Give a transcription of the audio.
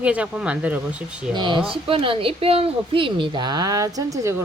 작품 만들어 보십시오. 네, 10번은 입변 호피입니다. 전체적으로.